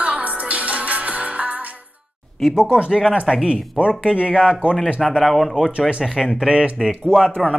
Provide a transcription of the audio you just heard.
Y pocos llegan hasta aquí, porque llega con el Snapdragon 8S Gen 3 de 4